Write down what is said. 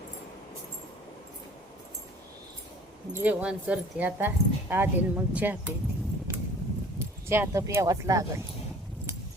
जेवण करते आता आधी, मग चहा पिते. चहा तर प्यावाच लागल.